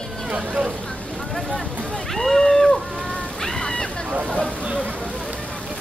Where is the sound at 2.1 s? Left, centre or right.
Centre.